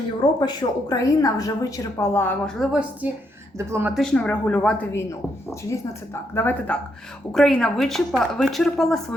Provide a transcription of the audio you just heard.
Європа, що Україна вже вичерпала можливості дипломатично врегулювати війну. Чи дійсно це так? Давайте так. Україна вичерпала свої.